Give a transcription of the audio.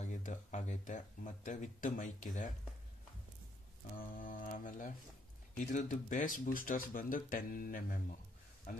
ಆಗೈತೆ ಮತ್ತು with mic ಇದೆ. ಆಮೇಲೆ ಇದ್ರದ್ದು ಬೇಸ್ ಬೂಸ್ಟರ್ಸ್ ಬಂದು 10 mm. ಅಂದರೆ.